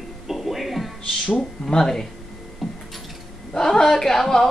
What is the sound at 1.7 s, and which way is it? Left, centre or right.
Speech, centre.